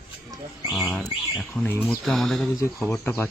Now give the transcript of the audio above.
আর এখন এই মুহূর্তে আমাদের কাছে যে খবরটা পাচ্ছি।